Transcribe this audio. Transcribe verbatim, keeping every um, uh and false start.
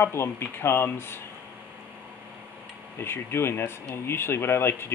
Problem becomes, as you're doing this, and usually what I like to do